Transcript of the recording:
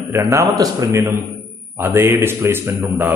രണ്ടാമത്തെ സ്പ്രിങ്ങിനും അതേ ഡിസ്പ്ലേസ്മെന്റ് ഉണ്ടാകും.